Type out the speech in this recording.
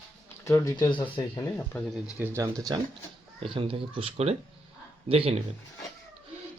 এটারও ডিটেলস আছে এখানে, আপনারা যদি কিছু জানতে চান এখান থেকে পুশ করে দেখে নেবেন।